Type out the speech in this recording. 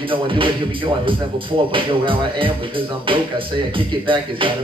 You know I do it, here we go. I was never poor, but yo, now I am because I'm broke. I say I kick it back, it's kinda.